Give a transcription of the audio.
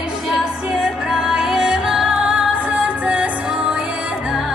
Šťastie prajem a srdce svoje.